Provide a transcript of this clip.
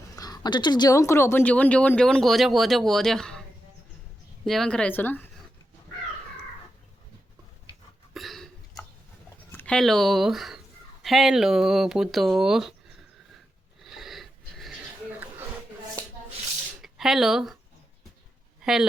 आता चल जेवण करू आपण. जेवण जेवण जेवण, गोद्या गोद्या गोद्या, जेवण करायचं ना. हॅलो हॅलो पुतो, हॅलो हॅलो.